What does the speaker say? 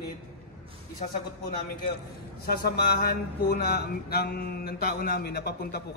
Isasagot po namin kayo. Sasamahan po na ng tao namin na papunta po.